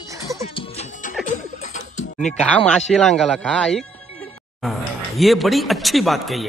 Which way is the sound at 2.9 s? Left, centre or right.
Centre.